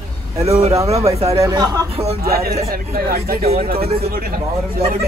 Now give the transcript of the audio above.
Hello Ram Ram भाई सारे, हम जा रहे हैं कॉलेज।